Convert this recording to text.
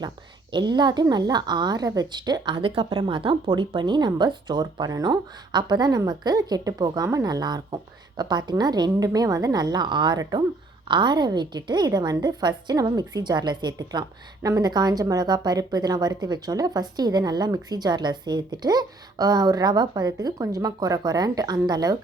எல்லாத்தையும் நல்லா ஆற வச்சுட்டு அதுக்கப்புறமா தான் பொடி பண்ணி நம்ம ஸ்டோர் பண்ணணும். அப்போ தான் நமக்கு கெட்டு போகாமல் நல்லாயிருக்கும். இப்போ பார்த்திங்கன்னா ரெண்டுமே வந்து நல்லா ஆறட்டும். ஆற விட்டுட்டு இதை வந்து ஃபஸ்ட்டு நம்ம மிக்சி ஜாரில் சேர்த்துக்கலாம். நம்ம இந்த காஞ்ச மிளகா, பருப்பு இதெல்லாம் வறுத்து வச்சோம்ல, ஃபஸ்ட்டு இதை நல்லா மிக்சி ஜாரில் சேர்த்துட்டு ஒரு ரவா பதத்துக்கு கொஞ்சமாக கொர கொரன்ட்டு அந்த அளவுக்கு.